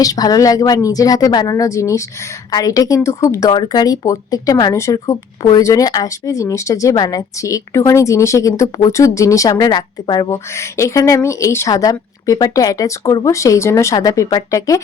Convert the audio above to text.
বেশ ভালো লাগে বা নিজের হাতে বানানো জিনিস। আর এটা কিন্তু খুব দরকারি, প্রত্যেকটা মানুষের খুব প্রয়োজনে আসবে জিনিসটা যে বানাচ্ছি। একটুখানি জিনিসে কিন্তু প্রচুর জিনিস আমরা রাখতে পারবো। এখানে আমি এই সাদা পেপারটা অ্যাটাচ করব, সেই জন্য সাদা পেপারটাকে।